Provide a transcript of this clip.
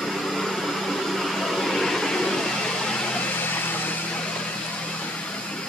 (no speech)